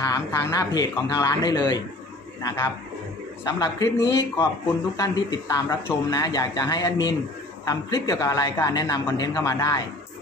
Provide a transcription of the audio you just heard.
ถามทางหน้าเพจของทางร้านได้เลย นะครับ สำหรับคลิปนี้ขอบคุณทุกท่านที่ติดตามรับชมนะ อยากจะให้แอดมินทำคลิปเกี่ยวกับอะไรก็แนะนำคอนเทนต์เข้ามาได้